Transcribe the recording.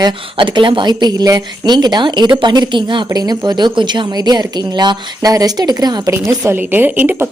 அதுக்கெல்லாம் வாய்ப்பே இல்லை, நீங்க தான் ஏதோ பண்ணிருக்கீங்க அப்படின்னு போதும் கொஞ்சம் அமைதியா இருக்கீங்களா, நான் ரெஸ்ட் எடுக்கிறேன் அப்படின்னு சொல்லிட்டு இந்த பக்கம்.